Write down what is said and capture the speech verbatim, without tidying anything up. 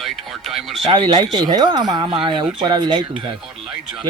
આવી લાઇટ થાય હો આમાં આમાં ઉપર આવી લાઇટું થાય. और लाइट जाने।